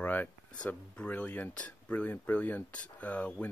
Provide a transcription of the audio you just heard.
Right, it's a brilliant, brilliant, brilliant.